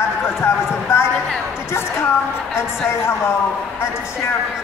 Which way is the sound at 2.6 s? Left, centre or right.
Left.